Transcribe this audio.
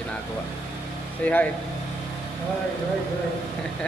Ginagawa. Say hi. Hi, hi, hi.